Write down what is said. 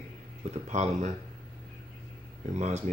with the polymer. It reminds me